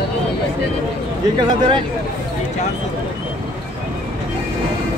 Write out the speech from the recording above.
ये क्या दे रहे हैं? 400।